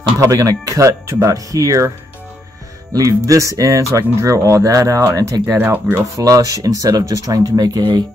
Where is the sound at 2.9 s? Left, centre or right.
Right.